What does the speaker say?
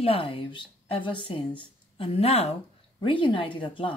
Lives ever since, and now, reunited at last.